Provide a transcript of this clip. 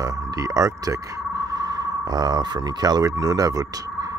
The Arctic, from Iqaluit, Nunavut.